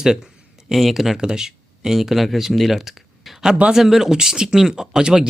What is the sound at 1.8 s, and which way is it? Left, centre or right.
Speech, centre.